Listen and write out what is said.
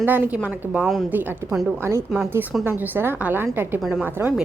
తినడానికి మనకి బాగుంది అరటిపండు అని మనం తీసుకుంటాం చూసారా, అలాంటి అరటిపండు మాత్రమే మీరు.